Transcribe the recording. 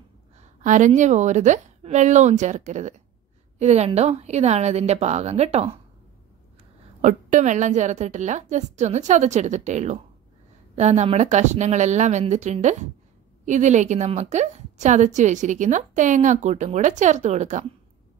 അരഞ്ഞു പോരുത്, വെള്ളവും ചേർക്കരുത്. ഇത് കണ്ടോ, ഇതാണ് ഇതിന്റെ പാകം കേട്ടോ. ഒട്ടും വെള്ളം ചേർത്തിട്ടില്ല, ജസ്റ്റ് ഒന്ന് ചതച്ചെടുത്തിട്ടേ ഉള്ളൂ. ഇതാ നമ്മുടെ കഷ്ണങ്ങളെല്ലാം വെന്തിട്ടുണ്ട്. ഇതിലേക്ക് നമുക്ക് ചതച്ച് വെച്ചിരിക്കുന്ന തേങ്ങാക്കൂട്ടും കൂടെ ചേർത്ത് കൊടുക്കാം.